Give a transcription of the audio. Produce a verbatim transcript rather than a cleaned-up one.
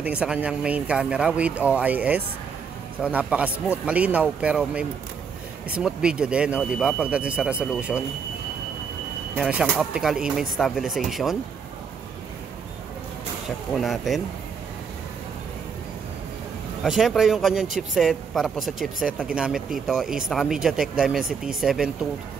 Sa kanyang main camera with O I S. So napaka-smooth, malinaw, pero may smooth video din, no, di ba? Pagdating sa resolution, meron siyang optical image stabilization. Check po natin. Ah, syempre yung kanyang chipset, para po sa chipset na ginamit dito is naka MediaTek Dimensity seven two.